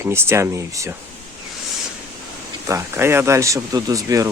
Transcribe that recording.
Місцями і все. Так, а я далі буду дозбирувати.